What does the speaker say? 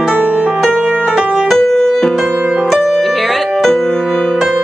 You hear it?